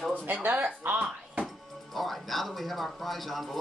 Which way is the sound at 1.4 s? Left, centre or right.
Centre.